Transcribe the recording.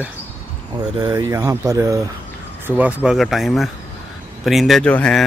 और यहाँ पर सुबह सुबह का टाइम है, परिंदे जो हैं।